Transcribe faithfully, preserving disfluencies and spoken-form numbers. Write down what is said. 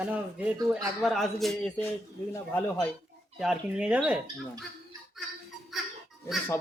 কেন, যেহেতু একবার আসবে, এসে যদি না ভালো হয়, সে আর কি নিয়ে যাবে? না, এটা সব।